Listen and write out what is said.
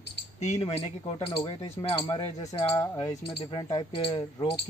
3 महीने की कॉटन हो गई तो इसमें हमारे जैसे इसमें डिफरेंट टाइप के रोग।